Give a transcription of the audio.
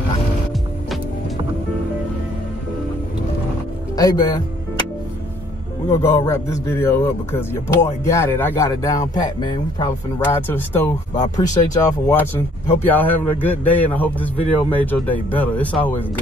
Hey, man, we're gonna go and wrap this video up because your boy got it. I got it down pat, man. We probably finna ride to the stove. But I appreciate y'all for watching. Hope y'all having a good day, and I hope this video made your day better. It's always good.